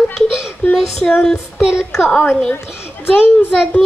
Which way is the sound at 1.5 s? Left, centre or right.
Centre.